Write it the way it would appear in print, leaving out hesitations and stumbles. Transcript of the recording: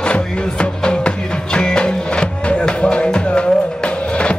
Soyu sopu çirkin ne fayda.